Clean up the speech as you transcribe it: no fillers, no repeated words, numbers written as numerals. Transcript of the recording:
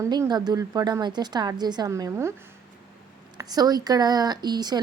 ఇంకా దులపడం అయితే స్టార్ట్ చేసాం మేము. సో ఇక్కడ ఈ.